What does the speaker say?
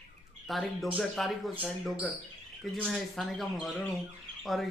तारिक डोगर, तारिक हुसैन डोगर, कि जी मैं इस थाने का मुहर्रिर हूँ और।